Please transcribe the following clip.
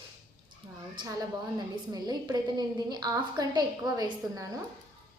చాలా బాగుందండి స్మెల్. ఇప్పుడైతే నేను దీన్ని హాఫ్ కంటే ఎక్కువ వేస్తున్నాను.